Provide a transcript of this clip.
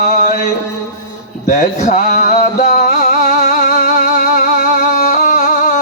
দেখা দাও।